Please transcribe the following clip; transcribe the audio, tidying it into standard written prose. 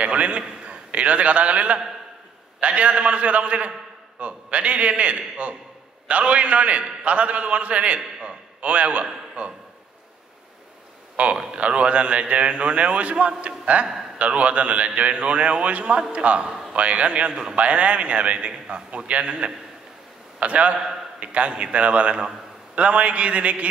කැකුලෙන්නේ. ඊට පස්සේ කතා කරලා ලැජ්ජ නැද්ද මිනිස්සු තමුසේට? ඔව්. වැඩි හිටියේ නේද? ඔව්. දරුවෝ ඉන්නව නේද? කසාද බැඳපු මිනිස්සු නේද? ඔව්. ඔව් ඇහුවා. ඔව්. ඔව් දරුවෝ හදන්න ලැජ්ජ වෙන්න ඕනේ ඔය මහත්තයෝ. ඈ? දරුවෝ හදන්න ලැජ්ජ වෙන්න ඕනේ ඔය මහත්තයෝ. ආ. මම ඒක නිකන් දුන්නා. බය නෑ මිනිහා හැබැයි ඉතින්. මොකද කියන්නේ නෑ. පස්සේ නිකන් හිතලා බලනවා. ළමයි කී දෙනෙක්?